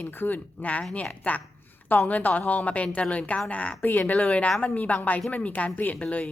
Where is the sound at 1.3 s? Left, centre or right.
Left.